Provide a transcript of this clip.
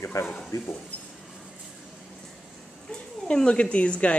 And look at these guys.